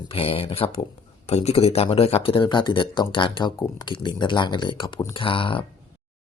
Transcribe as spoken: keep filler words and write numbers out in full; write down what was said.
แพ้นะครับผมพอที่กดติดตามมาด้วยครับ จะได้ไม่พลาดที่เด็ดต้องการเข้ากลุ่มคลิกลิงก์ด้านล่างได้เลยขอบคุณครับ